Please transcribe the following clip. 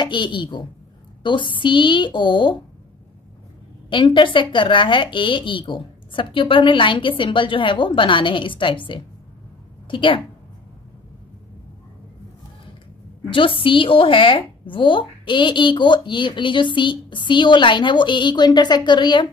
AE को। तो CO intersect कर रहा है AE को। सबके ऊपर हमने लाइन के सिंबल जो है वो बनाने हैं इस टाइप से, ठीक है। जो CO है वो AE को, ये वाली जो CO line है वो AE को इंटरसेक्ट कर रही है।